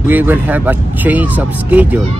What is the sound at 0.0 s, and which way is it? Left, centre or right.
Speech, centre.